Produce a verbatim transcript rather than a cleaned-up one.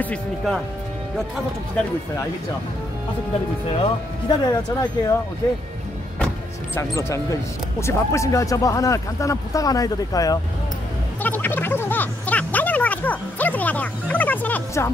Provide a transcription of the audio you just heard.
수 있으니까 이거 타서 좀 기다리고 있어요. 알겠죠? 타서 기다리고 있어요. 기다려요. 전화할게요. 오케이? 짠거 짠거. 혹시 바쁘신가요? 저 뭐 하나 간단한 부탁 하나 해도 될까요? 제가 지금 아프리카 방송 중인데 제가 열 명을 모아가지고 제로투를 해야 돼요. 한 번만 도와주시면은. 진짜.